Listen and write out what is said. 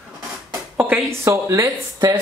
Okay, so let's test